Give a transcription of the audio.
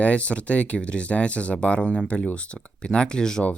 Сорти, які відрізняються забарвленням пелюсток. Пінаклі жовтий.